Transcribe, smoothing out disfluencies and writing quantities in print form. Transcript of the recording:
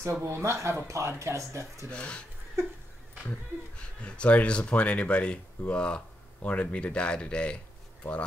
So we'll not have a podcast death today. Sorry to disappoint anybody who wanted me to die today, but